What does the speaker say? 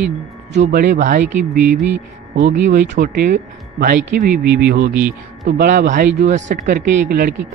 जो बड़े भाई की बीवी होगी वही छोटे भाई की भी बीवी होगी। तो बड़ा भाई जो है सेट करके एक लड़की।